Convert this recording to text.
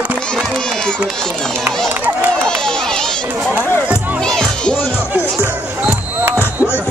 One hop this time. Right.